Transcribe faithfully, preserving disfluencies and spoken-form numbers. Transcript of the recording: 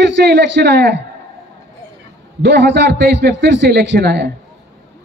फिर से इलेक्शन आया है, दो हज़ार तेईस में फिर से इलेक्शन आया है।